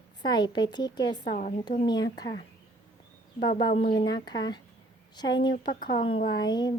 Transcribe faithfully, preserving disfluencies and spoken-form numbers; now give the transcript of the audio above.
ใส่ไปที่เกสรตัวเมียค่ะ เบาๆมือนะคะ ใช้นิ้วประคองไว้